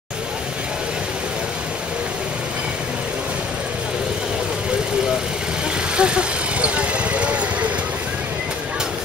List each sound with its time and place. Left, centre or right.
5.9 s vehicle: right